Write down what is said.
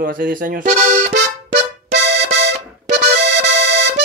Hace 10 años.